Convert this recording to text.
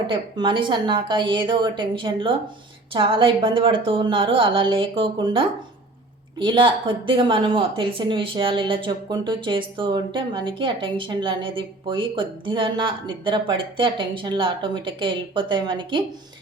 మనిషి అన్నాక ఏదో ఒక టెన్షన్లో చాలా ఇబ్బంది పడుతూ ఉన్నారు. అలా లేకోకుండా ఇలా కొద్దిగా మనము తెలిసిన విషయాలు ఇలా చెప్పుకుంటూ చేస్తూ ఉంటే మనకి ఆ టెన్షన్లు అనేది పోయి కొద్దిగా నిద్ర పడితే ఆ టెన్షన్లు ఆటోమేటిక్గా వెళ్ళిపోతాయి మనకి.